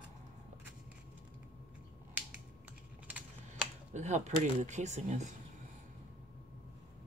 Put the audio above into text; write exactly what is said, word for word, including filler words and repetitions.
Look how pretty the casing is.